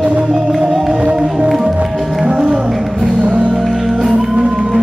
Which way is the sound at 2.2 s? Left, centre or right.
Right.